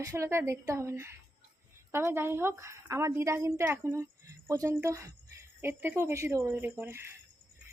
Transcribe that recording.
আসলে তা দেখতে হবে না। তবে যাই হোক, আমার দিদা কিন্তু এখনও পর্যন্ত এর থেকেও বেশি দৌড়োদৌড়ি করে।